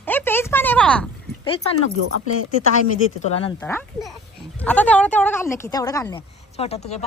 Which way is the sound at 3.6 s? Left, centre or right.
Centre.